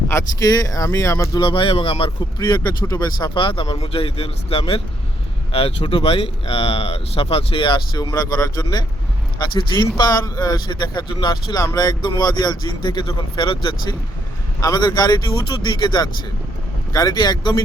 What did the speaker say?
আজকে আমি আমার দুলাভাই এবং আমার খুব প্রিয় একটা ছোট ভাই সাফাত, আমার মুজাহিদুল ইসলামের ছোট ভাই সাফাত, সে আসছে উমরা করার জন্যে। আজকে জিন পাহাড় সে দেখার জন্য আসছিল। আমরা একদম ওয়াদি আল জিন থেকে যখন ফেরত যাচ্ছি, আমাদের গাড়িটি উঁচুর দিকে যাচ্ছে, গাড়িটি একদমই।